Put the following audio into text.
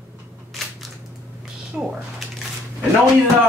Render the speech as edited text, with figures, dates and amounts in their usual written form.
Sure. And don't eat it all.